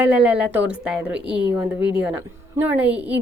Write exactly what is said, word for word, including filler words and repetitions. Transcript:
ಮೊಬೈಲಲ್ಲೆಲ್ಲ ತೋರಿಸ್ತಾ ಇದ್ರು ಈ ಒಂದು ವಿಡಿಯೋನ. ನೋಡೋಣ ಈ.